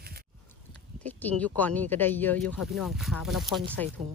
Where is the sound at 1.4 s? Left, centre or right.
Centre.